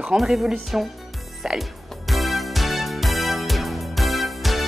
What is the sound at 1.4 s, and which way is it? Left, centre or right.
Music, centre.